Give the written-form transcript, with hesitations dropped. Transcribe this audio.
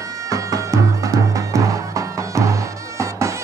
(no speech)